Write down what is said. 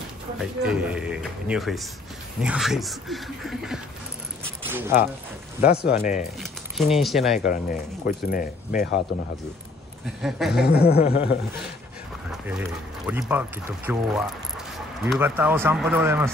はい、 New face, new face。あ、ラスはね、否認してないからね、こいつね、目ハートのはず。オリバー家と今日は夕方お散歩でございます。